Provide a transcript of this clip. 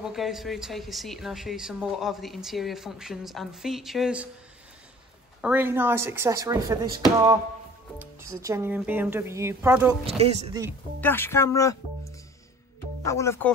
We'll go through, take a seat, and I'll show you some more of the interior functions and features. A really nice accessory for this car, which is a genuine BMW product, is the dash camera. That will of course